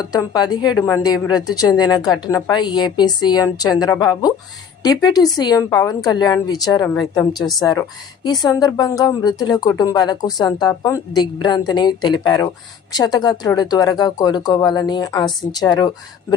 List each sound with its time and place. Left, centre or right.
0.0 s speech: centre